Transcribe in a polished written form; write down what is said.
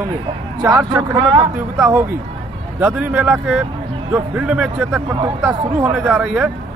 होंगे। 4 चक्रों में प्रतियोगिता होगी। ददरी मेला के जो फील्ड में चेतक प्रतियोगिता शुरू होने जा रही है।